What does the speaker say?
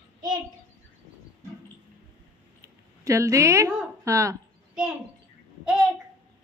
8. जल्दी। हाँ। 10. 1.